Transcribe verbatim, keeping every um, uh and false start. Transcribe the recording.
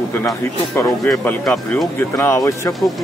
उतना ही तो करोगे बल का प्रयोग जितना आवश्यक हो।